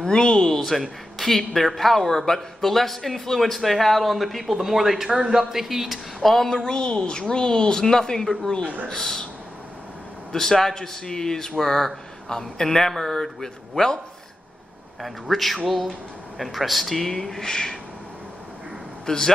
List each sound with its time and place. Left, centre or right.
0.0 s a woman's voice: left
0.6 s speech: centre
6.2 s speech: centre
6.6 s a woman's voice: left
10.3 s speech: centre
15.0 s speech: centre
17.3 s speech: centre
19.0 s a woman's voice: centre